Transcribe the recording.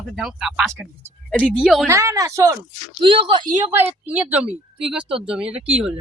পাশ কাটি দিচ্ছে। এদি দিয়ে ওই। না না, শোন, তুইও ইয়ে কয় ইয়ের জমি, তুই কস তোর জমি, এটা কি হলো?